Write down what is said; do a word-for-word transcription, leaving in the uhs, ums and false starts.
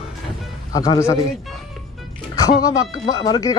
明るさで。顔がま、ま、まるっきり。